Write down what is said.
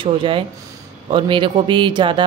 हो जाए। और मेरे को भी ज़्यादा।